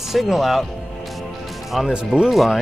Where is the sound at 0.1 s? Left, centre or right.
Centre.